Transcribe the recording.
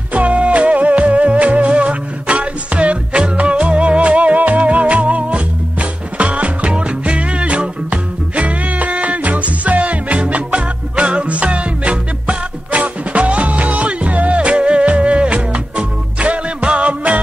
Before I said hello, I could hear you saying in the background, saying in the background, oh yeah, tell him I'm not.